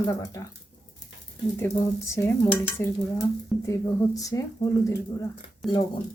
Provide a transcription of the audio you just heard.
আদা বাটা, দেব হচ্ছে মরিচের গুঁড়া, দেব হচ্ছে হলুদের গুঁড়া, লবণ।